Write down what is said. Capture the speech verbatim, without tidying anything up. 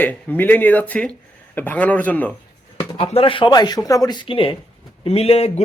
মিলে নিয়ে যাচ্ছি ভাঙানোর জন্য। আপনারা সবাই শুকনা মরিচ কিনে মিলে।